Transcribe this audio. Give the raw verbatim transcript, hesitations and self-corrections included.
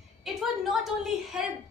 It would not only help